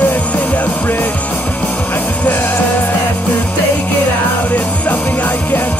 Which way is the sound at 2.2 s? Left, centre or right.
Left.